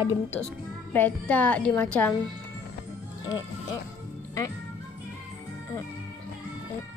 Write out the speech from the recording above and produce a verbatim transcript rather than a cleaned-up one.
Dia bentuk petak, dia macam eh, eh, eh, eh, eh.